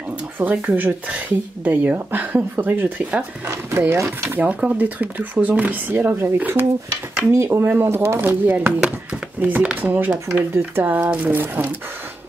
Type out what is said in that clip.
Faudrait que je trie d'ailleurs. Faudrait que je trie. Ah, d'ailleurs, il y a encore des trucs de faux ongles ici alors que j'avais tout mis au même endroit. Vous voyez, les éponges, la poubelle de table, enfin...